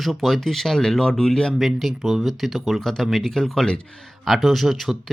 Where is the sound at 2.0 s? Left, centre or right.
Centre.